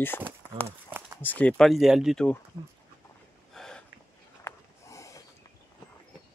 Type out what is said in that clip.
Ce qui n'est pas l'idéal du tout.